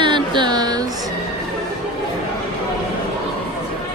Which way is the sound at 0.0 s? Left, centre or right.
Centre.